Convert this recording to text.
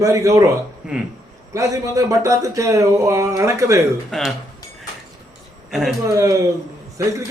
ಭಾರಿ ಗೌರವ. ಕ್ಲಾಸಿಗೆ ಬಂದಾಗ ಬಟ್ಟ ಅಂತ ಅಣಕದೆ ಇದು. ಅದು ಸಹಿಸ್ಲಿಕ್ಕೆ.